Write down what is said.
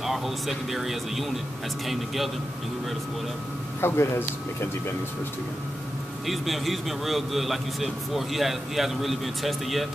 Our whole secondary as a unit has came together, and we're ready for whatever. How good has McKenzie been these first two games? He's been real good, like you said before. He hasn't really been tested yet.